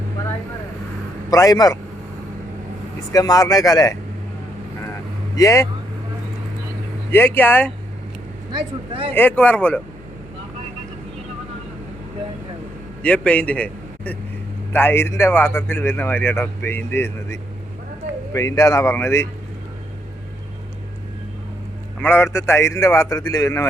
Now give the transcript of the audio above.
Primer इसके मारने का है। हाँ। ये क्या है? नहीं छूटता है। एक बार बोलो। ये പെയിന്റ് ഹേ. തൈരിന്റെ പാത്രത്തിൽ വരുന്ന മാതിരി കേട്ടോ പെയിന്റ് വരുന്നത്. പെയിന്റാന്നാ പറഞ്ഞത്. നമ്മളവിടുത്തെ തൈരിന്റെ പാത്രത്തിൽ വരുന്ന.